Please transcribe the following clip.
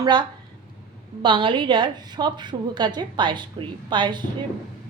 আমরা বাঙালিরা সব শুভ কাজে পায়েস করি। পায়েসে।